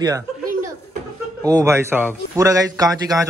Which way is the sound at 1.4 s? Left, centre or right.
Centre.